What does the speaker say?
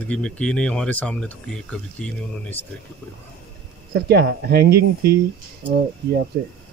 में की नहीं, हमारे सामने तो की कभी की नहीं उन्होंने इस तरह की कोई बात। सर क्या हैंगिंग थी ये आपसे?